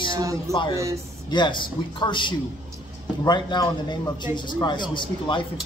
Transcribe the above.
Consuming fire. Yes, we curse you right now in the name of Jesus Christ. We speak life into